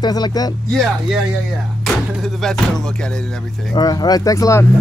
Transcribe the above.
Anything like that? Yeah. The vet's going to look at it and everything. All right, thanks a lot.